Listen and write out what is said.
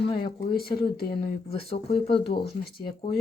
Якоюсь людиною високої подовжності, якою.